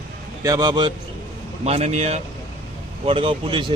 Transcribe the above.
त्याबाबत माननीय वडगाव पोलीस.